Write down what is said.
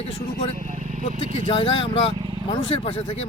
থেকে শুরু করে প্রত্যেকটি জায়গায় আমরা মানুষের পাশে থেকে।